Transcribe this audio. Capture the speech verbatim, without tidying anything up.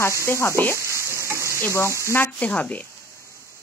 ভাজতে হবে এবং নাড়তে হবে।